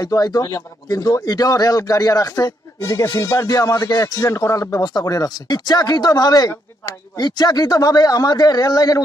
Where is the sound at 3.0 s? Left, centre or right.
Left.